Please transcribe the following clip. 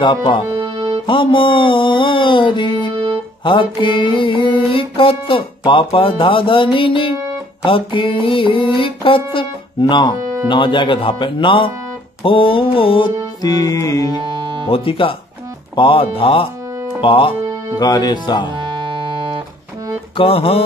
धा पा। हमारी हकीकत पापा धा धा नी नी हकीकत ना, ना जाएगा धा पे ना होती, होती का पा धा पा गा रे सा। कहाँ।